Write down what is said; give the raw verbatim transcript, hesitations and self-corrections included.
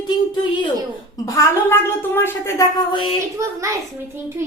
To you. You. ভালো লাগলো তোমার সাথে দেখা হয়ে। It was nice meeting to.